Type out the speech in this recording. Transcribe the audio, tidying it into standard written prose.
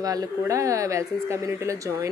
వాళ్ళు కూడా వెల్సన్స్ కమ్యూనిటీలో జాయిన్.